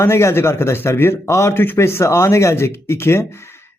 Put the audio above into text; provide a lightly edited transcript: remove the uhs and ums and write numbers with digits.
Ne gelecek arkadaşlar? 1. A artı 3 5 ise A ne gelecek? 2.